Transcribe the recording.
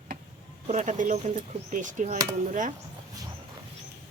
পুরোটা দিলেও কিন্তু খুব টেস্টি হয় বন্ধুরা।